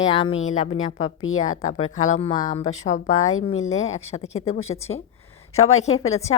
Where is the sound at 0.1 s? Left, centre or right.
Left.